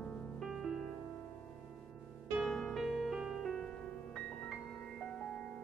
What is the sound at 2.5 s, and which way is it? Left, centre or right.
Music, centre.